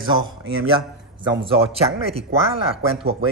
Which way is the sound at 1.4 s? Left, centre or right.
Centre.